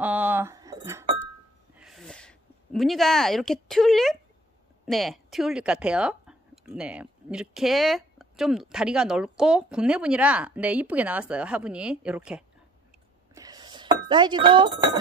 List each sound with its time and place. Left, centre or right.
0.0 s clink: centre
1.8 s a sound: centre
4.8 s speech: centre
13.3 s clink: centre